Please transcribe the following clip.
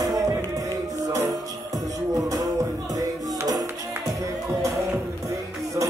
Home in the danger zone, 'cause you all alone in the danger zone. Can't call home in the danger zone.